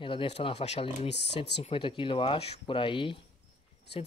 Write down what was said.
Ela deve estar na faixa ali de uns 150 kg, eu acho, por aí.